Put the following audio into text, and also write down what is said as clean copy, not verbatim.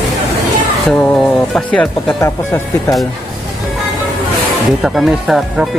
So, pasyal pagkatapos sa hospital. Dito kami sa